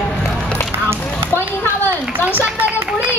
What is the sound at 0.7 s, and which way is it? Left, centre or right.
Run, right.